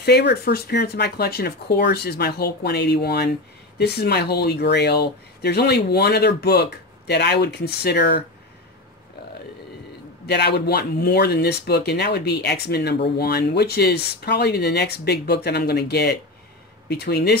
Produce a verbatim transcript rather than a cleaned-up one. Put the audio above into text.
Favorite first appearance in my collection, of course, is my Hulk one eighty-one. This is my holy grail. There's only one other book that I would consider uh, that I would want more than this book, and that would be X-Men number one, which is probably the next big book that I'm gonna get between this.